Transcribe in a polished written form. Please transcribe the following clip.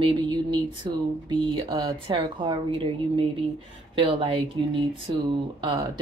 Maybe you need to be a tarot card reader. You maybe feel like you need to